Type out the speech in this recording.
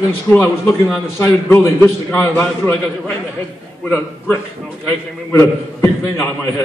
In school, I was looking on the side of the building. This is the guy that I got hit right in the head with a brick. Okay, I came in with a big thing on my head.